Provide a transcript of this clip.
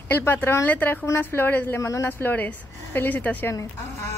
El patrón le trajo unas flores, le mandó unas flores. Felicitaciones.